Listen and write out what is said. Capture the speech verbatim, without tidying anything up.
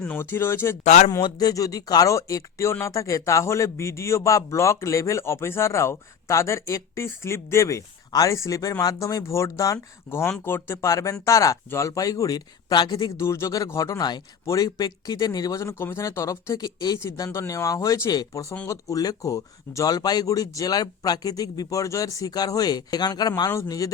নথি রয়েছে তার মধ্যে যদি কারো একটিও না থাকে, তাহলে বিডিও বা ব্লক লেভেল অফিসাররাও তাদের একটি স্লিপ দেবে, আর এই স্লিপের মাধ্যমে ভোটদান গ্রহণ করতে পারবেন তারা। জলপাইগুড়ির প্রাকৃতিক দুর্যোগের ঘটনায় পরিপ্রেক্ষিতে নির্বাচন কমিশনের তরফ থেকে এই সিদ্ধান্ত নেওয়া হয়েছে। প্রসঙ্গত উল্লেখ্য, জলপাইগুড়ি জেলার প্রাকৃতিক বিপর্যয়ের শিকার হয়ে এখানকার মানুষ নিজেদের।